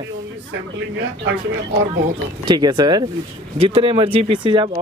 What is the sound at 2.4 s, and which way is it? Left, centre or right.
Speech, centre.